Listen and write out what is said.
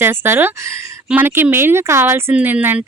చేస్తారు. మనకి మెయిన్గా కావాల్సింది ఏంటంటే.